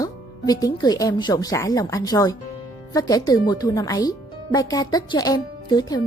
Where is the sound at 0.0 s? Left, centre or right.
Centre.